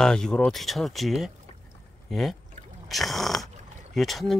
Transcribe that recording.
아, 이걸 어떻게 찾았지? 예? 이거 찾는.